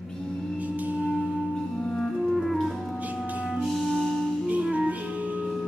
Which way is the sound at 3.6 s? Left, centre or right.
Centre.